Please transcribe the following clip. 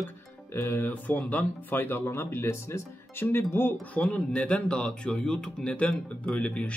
Fondan faydalanabilirsiniz. Şimdi bu fonu neden dağıtıyor? YouTube neden böyle bir